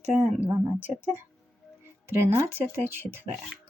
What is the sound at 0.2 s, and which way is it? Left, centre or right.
Speech, right.